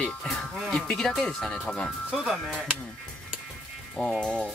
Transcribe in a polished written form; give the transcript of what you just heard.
一匹だけでしたね、多分。そうだね。おー。